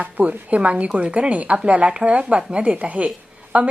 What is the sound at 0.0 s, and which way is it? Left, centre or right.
A woman's voice, right.